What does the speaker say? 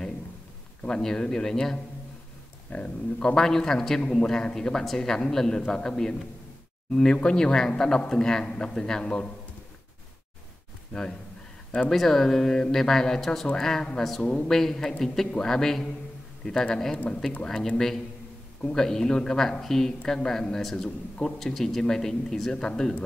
Đấy, các bạn nhớ điều đấy nhé. Có bao nhiêu thằng trên cùng một hàng thì các bạn sẽ gắn lần lượt vào các biến. Nếu có nhiều hàng ta đọc từng hàng, đọc từng hàng một. Rồi. Bây giờ đề bài là cho số A và số B hãy tính tích của AB thì ta gắn S bằng tích của A nhân B. Cũng gợi ý luôn các bạn, khi các bạn sử dụng code chương trình trên máy tính thì giữa toán tử.